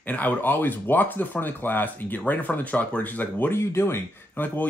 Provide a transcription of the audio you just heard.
And I would always walk to the front of the class and get right in front of the chalkboard. And she's like, what are you doing? And I'm like, well,